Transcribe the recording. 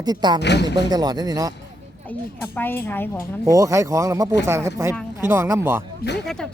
ติดตามเนี่ยนี่เบิ่งตลอดนี่เนาะ ไอ้กระไปขายของน้ำ โอ้ขายของแล้วมาปูสารให้พี่น้องนำบ่ นี่เขาจะ